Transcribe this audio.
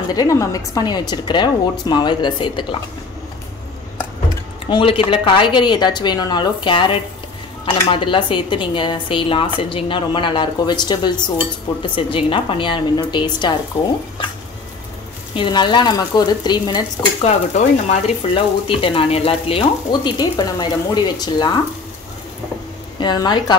வந்துட்டு நம்ம மிக்ஸ் பண்ணி வச்சுருக்கிற ஓட்ஸ் மாவை இதில் சேர்த்துக்கலாம். உங்களுக்கு இதில் காய்கறி ஏதாச்சும் வேணும்னாலும் கேரட் அந்த மாதிரிலாம் சேர்த்து நீங்கள் செய்யலாம். செஞ்சிங்கன்னா ரொம்ப நல்லாயிருக்கும். வெஜிடபிள்ஸ் ஓட்ஸ் போட்டு செஞ்சிங்கன்னா பணியாரம் இன்னும் டேஸ்ட்டாக இருக்கும். இது நல்லா நமக்கு ஒரு 3 மினிட்ஸ் குக் ஆகட்டும். இந்த மாதிரி ஃபுல்லாக ஊற்றிட்டேன் நான் எல்லாத்துலேயும். ஊற்றிட்டு இப்போ நம்ம இதை மூடி வச்சிடலாம். இந்த மாதிரி.